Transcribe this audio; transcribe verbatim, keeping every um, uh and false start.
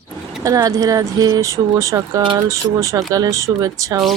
রাধে রাধে, শুভ সকাল, শুভ সকালের শুভেচ্ছা ও।